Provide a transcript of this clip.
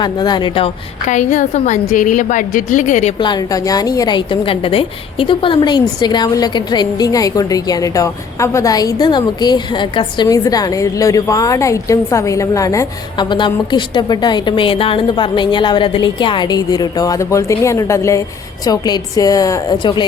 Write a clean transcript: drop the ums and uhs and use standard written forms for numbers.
വന്നതാണ് കേട്ടോ. കഴിഞ്ഞ ദിവസം മഞ്ചേരിയിലെ ബഡ്ജറ്റിൽ കയറിയപ്പോഴാണ് കേട്ടോ ഞാൻ ഈ ഒരു ഐറ്റം കണ്ടത്. ഇതിപ്പോൾ നമ്മുടെ ഇൻസ്റ്റഗ്രാമിലൊക്കെ ട്രെൻഡിങ് ആയിക്കൊണ്ടിരിക്കുകയാണ് കേട്ടോ. അപ്പോൾ അതാ ഇത് നമുക്ക് കസ്റ്റമൈസ്ഡ് ആണ്. ഇതിൽ ഒരുപാട് ഐറ്റംസ് അവൈലബിൾ ആണ്. അപ്പോൾ നമുക്ക് ഇഷ്ടപ്പെട്ട ഐറ്റം ഏതാണെന്ന് പറഞ്ഞു കഴിഞ്ഞാൽ അവരതിലേക്ക് ആഡ് ചെയ്ത് തരും കേട്ടോ. അതുപോലെ തന്നെയാണ് കേട്ടോ അതിൽ ചോക്ലേറ്റ്സ്.